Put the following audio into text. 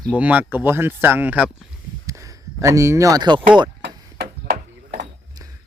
บ่มักก็บ่ทันสั่งครับ อันนี้ยอดข้าวโพด